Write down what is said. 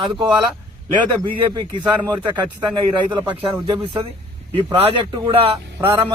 ఆదుకోవాలా, లేకపోతే బీజేపీ కిసాన్ మోర్చా ఖచ్చితంగా ఈ రైతుల పక్షాన్ని ఉద్యమిస్తుంది. ఈ ప్రాజెక్టు కూడా ప్రారంభం.